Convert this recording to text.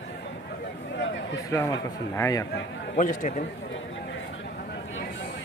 খুচরা আমার কাছে নাই এখন। 50 টাকা দিন।